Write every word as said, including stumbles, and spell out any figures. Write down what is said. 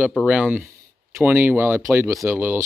Up around twenty while I played with it a little.